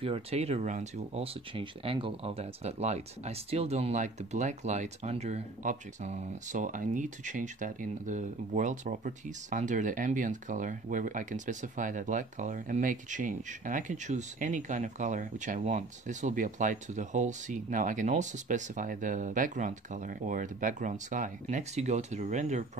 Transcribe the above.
You rotate it around, you will also change the angle of that light. I still don't like the black light under objects, so I need to change that in the world properties under the ambient color, where I can specify that black color and make a change. And I can choose any kind of color which I want. This will be applied to the whole scene. Now I can also specify the background color or the background sky. Next, you go to the render